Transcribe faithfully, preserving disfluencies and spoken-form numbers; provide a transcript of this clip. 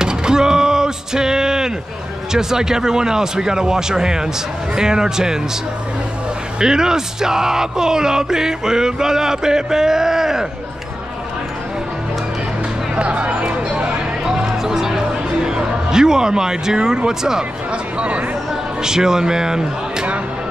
Gross tin! Just like everyone else, we gotta wash our hands and our tins. In a stop full of people, baby. You are my dude. What's up? Chilling, man. Yeah.